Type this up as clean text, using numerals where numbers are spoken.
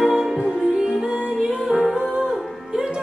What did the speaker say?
Believe in you. You.